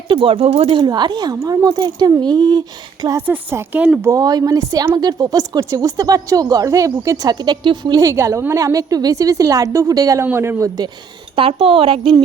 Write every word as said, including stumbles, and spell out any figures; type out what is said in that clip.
একটু গর্ববোধ হলো, আরে আমার মতো একটা মেয়ে ক্লাসের সেকেন্ড বয়, মানে সে আমাকে প্রপোজ করছে, বুঝতে পারছো? গর্বে বুকের ছাতিটা একটু ফুলেই গেল, মানে আমি একটু বেশি বেশি লাড্ডু ফুটে গেল মনের মধ্যে। তারপর একদিন।